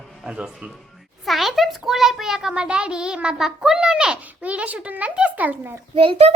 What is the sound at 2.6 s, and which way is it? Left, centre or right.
A child's voice, right.